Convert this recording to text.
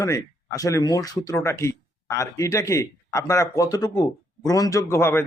আসলে মূল সূত্রটা কি, আর এটাকে আপনারা কতটুকু গ্রহণযোগ্যভাবে।